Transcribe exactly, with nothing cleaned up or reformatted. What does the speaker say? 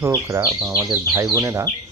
কৃষকরা বা আমাদের ভাই বোনেরা।